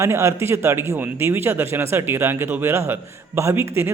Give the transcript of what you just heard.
आणि आरतीचे ताट घेऊन देवीच्या दर्शनासाठी रांगेत उभे राहत भाविकतेने.